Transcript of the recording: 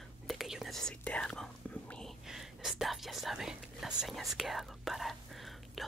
De que yo necesite algo, mi staff ya sabe las señas que hago para los.